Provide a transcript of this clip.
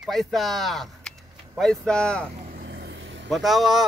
पैसा पैसा बताओ।